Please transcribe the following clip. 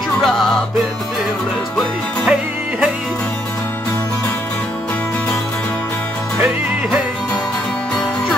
Drop it, the fiddle, let's play. Hey, hey. Hey, hey.